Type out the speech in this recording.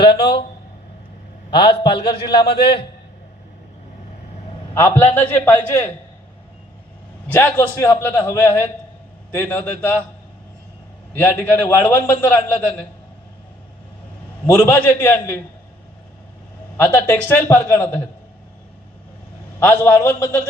मित्रांनो, आज पालघर जिल्ह्यामध्ये आपल्याला जे पाहिजे, ज्या गोष्टी आपल्याला हव्या आहेत ते न देता या ठिकाणी वाढवण बंदर आणलं त्याने, मुरबा जेटी आणली, आता टेक्स्टाईल पार्क आणत आहेत. आज वाढवण बंदर.